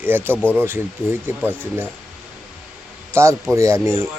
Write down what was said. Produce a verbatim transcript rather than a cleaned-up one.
এত বড় শিল্পী হইতে পারছি না। তারপরে আমি।